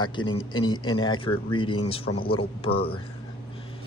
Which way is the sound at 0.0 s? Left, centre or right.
Centre.